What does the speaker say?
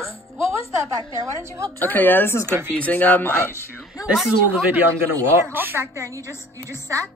What was that back there? Why didn't you help Drew? Okay, yeah, this is confusing. This is all the video I'm gonna watch. Help back there, and you just sat.